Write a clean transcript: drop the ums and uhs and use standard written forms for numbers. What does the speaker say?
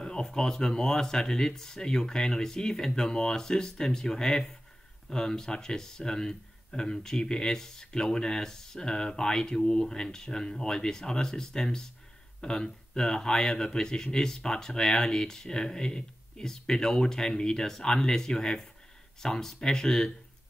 Of course, the more satellites you can receive and the more systems you have, such as GPS, GLONASS, Beidou, and all these other systems, the higher the precision is, but rarely it is below 10 meters unless you have some special